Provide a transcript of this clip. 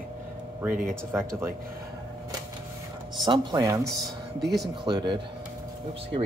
Radiates effectively. Some plans, these included, oops, here we